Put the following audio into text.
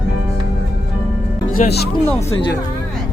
이제 한 10분 남았어 이제.